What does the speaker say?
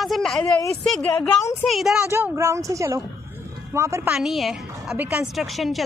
से इससे ग्राउंड से इधर आ जाओ, ग्राउंड से चलो, वहाँ पर पानी है, अभी कंस्ट्रक्शन चल।